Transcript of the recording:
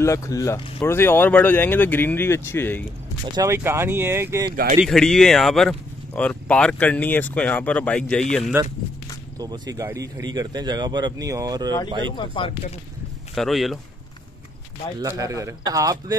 खुला खुला थोड़े से और बड़े हो जाएंगे तो ग्रीनरी भी अच्छी हो जाएगी। अच्छा भाई कहानी है कि गाड़ी खड़ी हुई है यहाँ पर और पार्क करनी है इसको यहाँ पर, बाइक जाएगी अंदर, तो बस ये गाड़ी खड़ी करते हैं जगह पर अपनी और बाइक पार्क करो। ये लो, अल्लाह खैर करे। आपने।